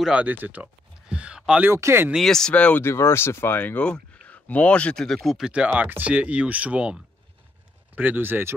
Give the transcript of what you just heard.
Uradite to. Ali ok, nije sve u diversifyingu. Možete da kupite akcije i u svom preduzeću.